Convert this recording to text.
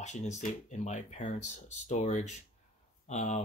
Washington State in my parents' storage.